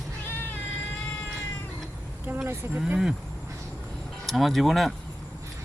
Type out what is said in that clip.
কেমন হয়েছে খেতে? আমার জীবনে।